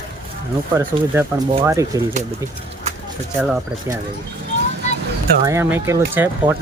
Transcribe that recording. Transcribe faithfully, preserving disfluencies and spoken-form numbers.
અને ઉપર સુવિધા પણ બહુ સારી કરી છે બધી. તો ચાલો, આપણે ત્યાં જઈએ. તો અહીંયા મેકેલું છે.